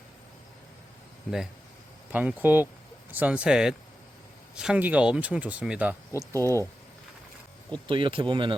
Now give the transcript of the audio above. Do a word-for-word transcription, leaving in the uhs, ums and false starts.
네, 방콕 선셋 향기가 엄청 좋습니다. 꽃도 꽃도 이렇게 보면은.